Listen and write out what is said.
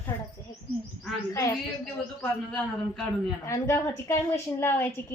थोडाच हे. आम्ही दोघी एक दिवस दुपारनं जाणार आणि काढून येणार. आणि गव्हाची काय मशीन लावायची की.